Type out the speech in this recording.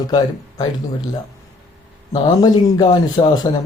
ആൾക്കാരും ആയിരുന്നു ഇവരെല്ലാം. നാമലിംഗാനുശാസനം.